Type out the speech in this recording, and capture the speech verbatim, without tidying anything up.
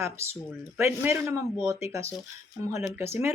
Capsule. Pwede, meron naman bote kaso namahalan kasi. Meron.